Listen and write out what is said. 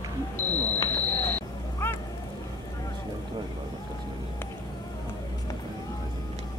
今、試合取られたから2つ目で。